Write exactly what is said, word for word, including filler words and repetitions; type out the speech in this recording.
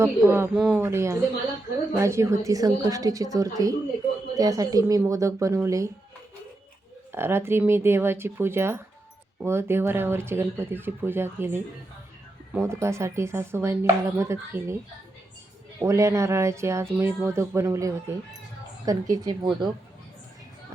बाप्पा मोरया. माझी होती संकष्टी चतुर्थी, त्यासाठी मी मोदक बनवले. रात्री मी देवाची पूजा व देव्हाऱ्यावरची गणपतीची पूजा केली. मोदकासाठी सासूबाईंनी मला मदत केली. ओल्या नारळाचे आज मी मोदक बनवले होते, कणकेचे मोदक.